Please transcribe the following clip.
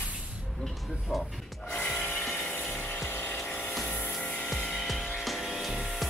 Vamos, pessoal.